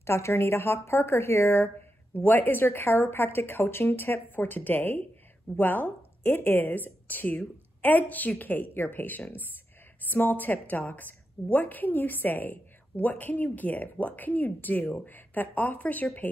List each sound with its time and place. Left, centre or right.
0.0 s a woman's voice: left
2.1 s a woman's voice: left